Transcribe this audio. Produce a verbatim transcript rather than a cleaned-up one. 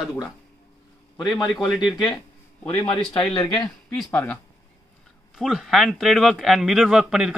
அது கூட ஒரே மாதிரி குவாலிட்டி இருக்கு, ஒரே மாதிரி ஸ்டைலில் இருக்கு. பீஸ் பாருங்க, full hand thread work and mirror work பண்ணியிருக்காங்க.